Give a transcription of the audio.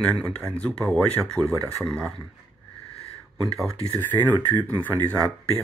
Und ein super Räucherpulver davon machen. Und auch diese Phänotypen von dieser